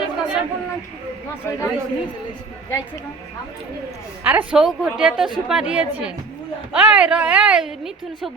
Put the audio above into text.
আরে সৌ ঘটিয়া তো সুপারি আছে। ওই মিথুন সব।